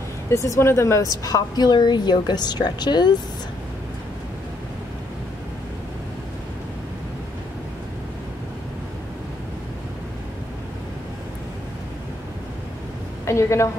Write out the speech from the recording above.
This is one of the most popular yoga stretches. And you're going to